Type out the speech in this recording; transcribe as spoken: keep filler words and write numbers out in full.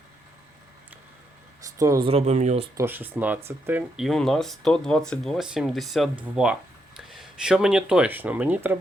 сто, зробимо його сто шістнадцять. І у нас сто двадцять два сімдесят два. Що мені точно? Мені треба.